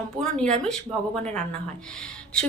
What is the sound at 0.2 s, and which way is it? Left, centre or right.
Speech, centre.